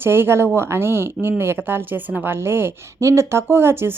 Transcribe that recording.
చేయగలవు అని నిన్ను ఎగతాళి చేసిన వాళ్ళే నిన్ను తక్కువగా చూసి.